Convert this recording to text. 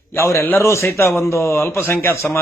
ಅವರೆಲ್ಲರೂ ಸಹಿತ ಒಂದು ಅಲ್ಪಸಂಖ್ಯಾತ ಸಮಾಜ.